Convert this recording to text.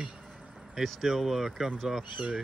It still comes off the